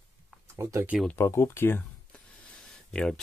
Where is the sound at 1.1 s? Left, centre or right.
Left.